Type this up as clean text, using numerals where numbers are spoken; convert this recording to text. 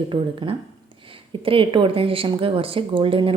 ഇട്ട് കൊടുക്കണം. ഇത്ര ഇട്ട് കൊടുത്തതിന് ശേഷം നമുക്ക് കുറച്ച് ഗോൾഡ് വിന്നർ.